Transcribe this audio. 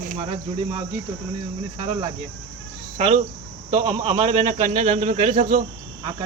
મારા જોડે માગી તો તમને મને સારા લાગે. સારું, તો અમારા બેના કન્યાદાન તમે કરી શકશો? આ.